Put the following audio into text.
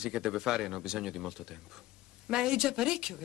Che deve fare hanno bisogno di molto tempo. Ma è già parecchio che